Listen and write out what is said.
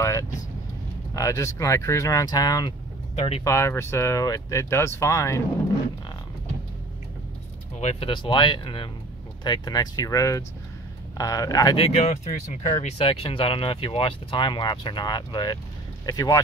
But just like cruising around town, 35 or so, it does fine. We'll wait for this light and then we'll take the next few roads. I did go through some curvy sections. I don't know if you watched the time lapse or not, but if you watch